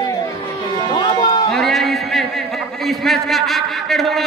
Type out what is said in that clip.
और यह इस मैच का आखिरी रेड होगा।